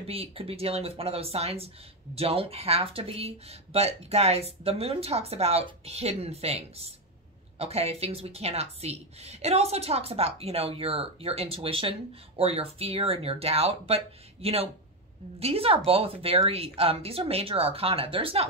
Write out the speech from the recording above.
Could be dealing with one of those signs. Don't have to be. But guys, the moon talks about hidden things. Okay, things we cannot see. It also talks about, you know, your intuition or your fear and your doubt. But, you know, these are both very, these are major arcana. There's not